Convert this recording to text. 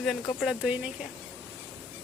કપડાં ધોઈ નાખ્યા.